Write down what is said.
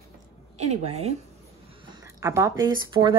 Anyway, I bought these for